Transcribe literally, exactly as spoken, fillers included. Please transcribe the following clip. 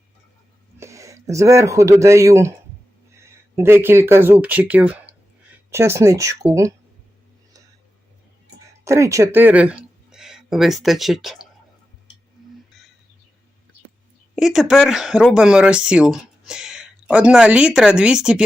Зверху додаю декілька зубчиків часничку. Три-чотири вистачить. І тепер робимо розсіл. Одна літра двісті.